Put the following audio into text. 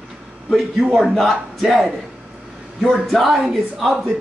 But you are not dead. Your dying is of the